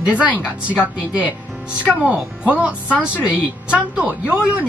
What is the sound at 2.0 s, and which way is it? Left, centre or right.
Speech, centre.